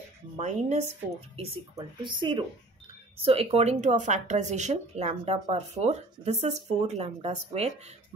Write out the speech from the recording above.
Minus 4 is equal to 0. So according to our factorization, lambda power 4, this is 4 lambda square.